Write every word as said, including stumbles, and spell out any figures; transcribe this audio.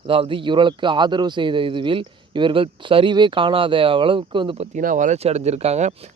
அதாவது இவர்களுக்கு ஆதரவு செய்த இதுவில் இவர்கள் சரிவே காணாத அளவுக்கு வந்து பார்த்திங்கன்னா வளர்ச்சி அடைஞ்சிருக்காங்க.